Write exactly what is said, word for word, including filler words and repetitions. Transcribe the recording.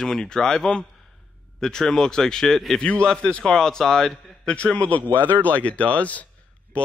When you drive them, the trim looks like shit. If you left this car outside, the trim would look weathered like it does.